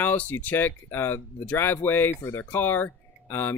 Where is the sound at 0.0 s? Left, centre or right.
Left.